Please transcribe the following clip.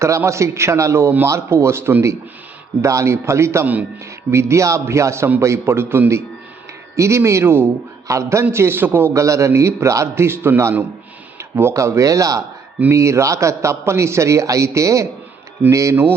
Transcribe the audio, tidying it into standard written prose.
క్రమశిక్షణలో మార్పు వస్తుంది. దాని ఫలితం విద్యాభ్యాసంపై పడుతుంది. ఇది మీరు అర్థం చేసుకోగలరని ప్రార్థిస్తున్నాను. ఒకవేళ మీ రాక తప్పనిసరి అయితే నేను